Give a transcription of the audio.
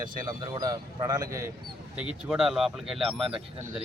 ఎస్ఐలు అందరూ కూడా ప్రాణాలకి తెగించి కూడా లోపలికి వెళ్ళి అమ్మాయిని రక్షించడం జరిగింది.